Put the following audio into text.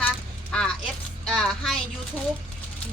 ให้ YouTube